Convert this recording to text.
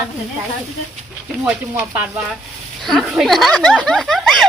Tsis muaj, tsis muaj pas vas.